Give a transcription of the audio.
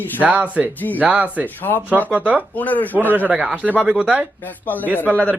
যা আছে, যা আছে সব কত? 1500 টাকা। আসলে পাবে কোথায়? Base parlour.